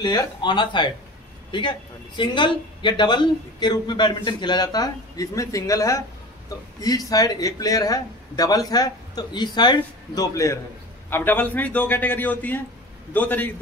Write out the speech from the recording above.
Player on a side, ठीक है। Single या डबल के रूप में बैडमिंटन खेला जाता है, जिसमें सिंगल है तो ईच साइड एक प्लेयर है, डबल्स है तो ईच साइड दो प्लेयर है। अब डबल्स में भी दो कैटेगरी होती है, दो।